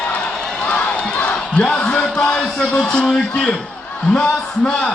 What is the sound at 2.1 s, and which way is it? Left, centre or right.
Speech, centre.